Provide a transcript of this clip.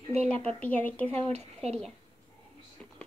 De la papilla, ¿de qué sabor sería?